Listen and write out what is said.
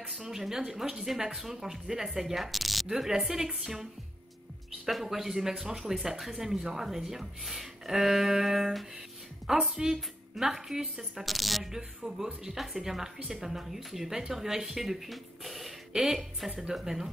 Maxon, j'aime bien dire, moi je disais Maxon quand je disais la saga de la sélection. Je sais pas pourquoi je disais Maxon, je trouvais ça très amusant à vrai dire. Ensuite, Marcus, c'est un personnage de Phobos. J'espère que c'est bien Marcus et pas Marius, j'ai pas été revérifiée depuis. Et ça doit... Bah non.